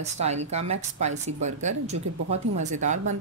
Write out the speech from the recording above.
Style का मैकस्पाइसी burger, जो कि बहुत ही मज़ेदार बनता।